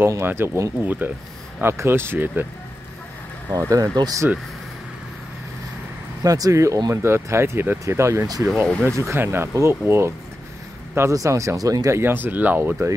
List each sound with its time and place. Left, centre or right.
0.2 s speech: right
3.5 s speech: right
3.9 s speech: right
6.2 s speech: right
6.9 s speech: right
8.3 s speech: right
8.8 s speech: right
11.9 s speech: right